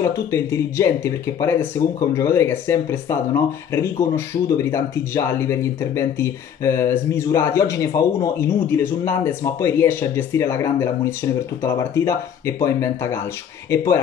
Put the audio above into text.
Soprattutto è intelligente, perché Paredes comunque è un giocatore che è sempre stato, no, riconosciuto per i tanti gialli, per gli interventi smisurati. Oggi ne fa uno inutile su Nandez, ma poi riesce a gestire alla grande la munizione per tutta la partita e poi inventa calcio. E poi